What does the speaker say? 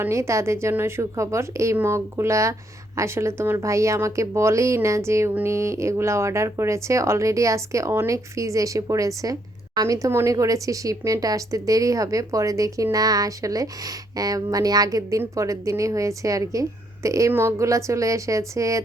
তাদের জন্য সুখবর, এই মগগুলা আসলে তোমার ভাইয়া আমাকে বলেই না যে উনি এগুলা অর্ডার করেছে। অলরেডি আজকে অনেক ফিজ এসে পড়েছে। আমি তো মনে করেছি শিপমেন্ট আসতে দেরি হবে, পরে দেখি না, আসলে মানে আগের দিন পরের দিনই হয়েছে আর কি। তো এই মগগুলা চলে এসেছে।